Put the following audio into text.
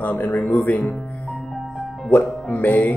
And removing what may